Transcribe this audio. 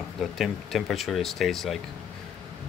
The temperature stays like.